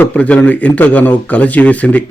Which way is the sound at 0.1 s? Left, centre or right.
Left.